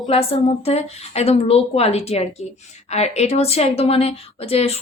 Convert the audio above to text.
ক্লাসের মধ্যে একদম লো কোয়ালিটি আর কি। আর এটা হচ্ছে একদম মানে ওই যে।